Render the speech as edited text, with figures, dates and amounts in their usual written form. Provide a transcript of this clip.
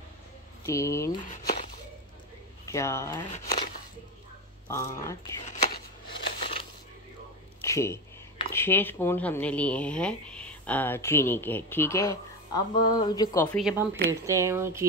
3, 4, 5, 6, 6 spoon हमने लिए हैं चीनी के, ठीक है। अब जो कॉफ़ी जब हम फेंटते हैं।